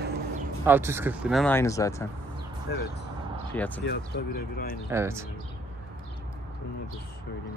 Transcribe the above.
640 binden aynı zaten. Evet. Fiyatı. Fiyatta birebir aynı. Evet. Bunu da söyleyeyim.